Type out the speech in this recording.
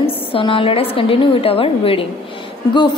So now let us continue with our reading. Goofy.